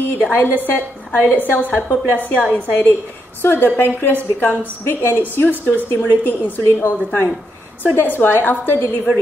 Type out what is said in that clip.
The islet cells hyperplasia inside it. So the pancreas becomes big and it's used to stimulating insulin all the time. So that's why after delivery,